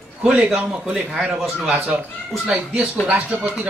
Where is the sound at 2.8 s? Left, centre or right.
Centre.